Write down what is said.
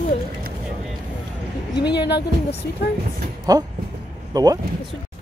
You mean you're not getting the sweet tarts? Huh? The what? The sweet.